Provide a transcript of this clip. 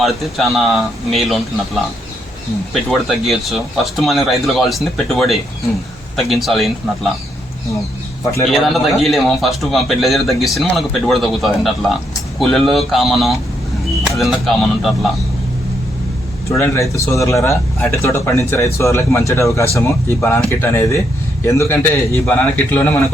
వాడితే చాలా మేలు ఉంటుంది అట్లా. పెట్టుబడి తగ్గించచ్చు. ఫస్ట్ మనకి రైతులు కావాల్సింది పెట్టుబడి తగ్గించాలి అంటున్న అట్లా. ఏదన్నా తగ్గిలేమో, ఫస్ట్ ఫెర్టిలైజర్ తగ్గిస్తే మనకు పెట్టుబడి తగ్గుతుంది అంటే అట్లా. కూలీలు కామను, అదన్నా కామన్ ఉంటుంది అట్లా. చూడండి రైతు సోదరులరా, అరటి తోట పండించే రైతు సోదరులకు మంచి అవకాశము ఈ బనానా కిట్ అనేది. ఎందుకంటే ఈ బనానా కిట్ లోనే మనకు.